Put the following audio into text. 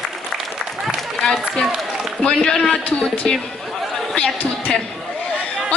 Grazie. Buongiorno a tutti e a tutte.